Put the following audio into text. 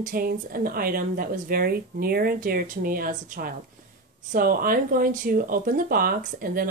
Contains an item that was very near and dear to me as a child. So I'm going to open the box and then